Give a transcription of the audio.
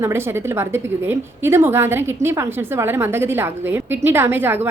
നമ്മുടെ ശരീരത്തിൽ വർദ്ധിപ്പിക്കുകയും ഇത് മുഖാന്തരം കിഡ്നി ഫംഗ്ഷൻസ് വളരെ മന്ദഗതിയിലാകുകയും കിഡ്നി ഡാമേജ് ആകുവാൻ.